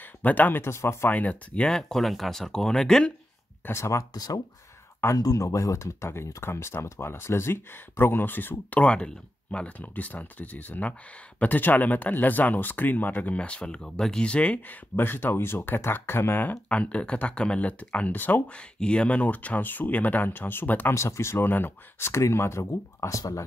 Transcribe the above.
በጣም የተስፋፋ አይነት የ colon cancer ከሆነ ግን ከሰባት ሰው አንዱን ነው በህይወት የምታገኙት ከ5 ዓመት በኋላ። ስለዚህ prognosis ኡ ጥሩ አይደለም ማለት ነው distant disease። እና በተቻለ መጠን ለዛ ነው screen ማድረግ የሚያስፈልገው። በጊዜ በሽታው ይዞ ከታከመለት አንድ ሰው የመኖር chance ኡ፣ የመዳን chance ኡ በጣም ሰፊ ስለሆነ ነው screen ማድረጉ አስፈላጊ።